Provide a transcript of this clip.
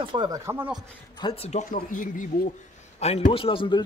Feuerwerk haben wir noch, falls du doch noch irgendwie wo einen loslassen willst.